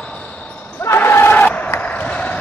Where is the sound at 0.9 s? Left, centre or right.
Left.